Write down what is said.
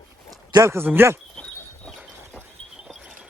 Gel kızım gel.